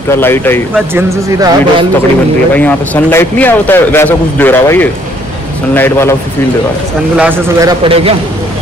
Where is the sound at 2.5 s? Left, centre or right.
Centre.